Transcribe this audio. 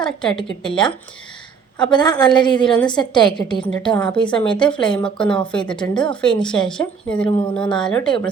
കറക്റ്റായിട്ട് കിട്ടില്ല. അപ്പോൾ ഇതാ നല്ല രീതിയിലൊന്ന് സെറ്റായി കിട്ടിയിട്ടുണ്ട് കേട്ടോ. അപ്പോൾ ഈ സമയത്ത് ഫ്ലെയിമൊക്കെ ഒന്ന് ഓഫ് ചെയ്തിട്ടുണ്ട്. ഓഫ് ചെയ്തതിന് ശേഷം ഇനി ഇതൊരു 3-4 ടേബിൾ